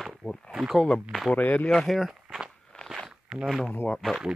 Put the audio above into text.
What we call them Borrelia here, and I don't know what that will